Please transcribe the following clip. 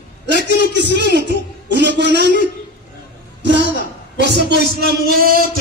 Lakini ukisilimu tu unakuwa nani? Brother, kwa sababu Waislamu wote.